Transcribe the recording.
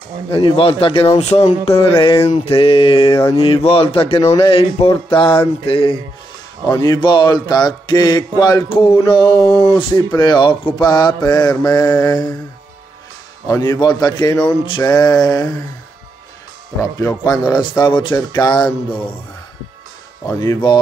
Ogni volta che non sono coerente, ogni volta che non è importante, ogni volta che qualcuno si preoccupa per me, ogni volta che non c'è, proprio quando la stavo cercando, ogni volta.